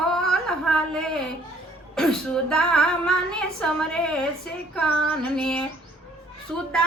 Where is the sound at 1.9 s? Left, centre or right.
Centre.